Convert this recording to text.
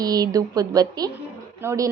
ಈ ಧೂಪದ ಬತ್ತಿ ನೋಡಿ.